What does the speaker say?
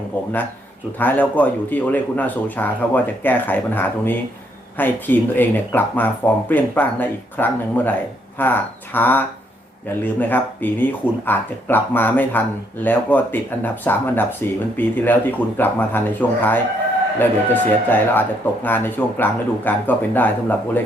ผมนะ สุดท้ายแล้วก็อยู่ที่โอเล่กุนนาร์โซชาครับว่าจะแก้ไขปัญหาตรงนี้ ให้ทีมตัวเองเนี่ยกลับมาฟอร์มเปรี้ยงปร้างได้อีกครั้งหนึ่งเมื่อไหร่ ถ้าช้า อย่าลืมนะครับ ปีนี้คุณอาจจะกลับมาไม่ทัน แล้วก็ติดอันดับ 3 อันดับ4เหมือนปีที่แล้วที่คุณกลับมาทันในช่วงท้าย แล้วเดี๋ยวจะเสียใจแล้วอาจจะตกงานในช่วงกลางฤดูกาลก็เป็นได้สำหรับโอเล่